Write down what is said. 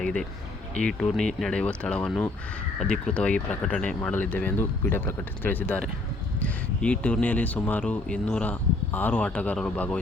ಈ ಟೂರ್ನಿ ನಡೆಯುವ ಸ್ಥಳವನ್ನು ಅಧಿಕೃತವಾಗಿ ಪ್ರಕಟಣೆ ಮಾಡಲಿದ್ದೇವೆ ಎಂದು ಫಿಡೆ ಪ್ರಕಟಣೆಯಲ್ಲಿ ತಿಳಿಸಿದ್ದಾರೆ. ಈ ಟೂರ್ನಿಯಲ್ಲಿ ಸುಮಾರು 206 ಆಟಗಾರರು ಭಾಗವಹಿಸಲಿದ್ದಾರೆ.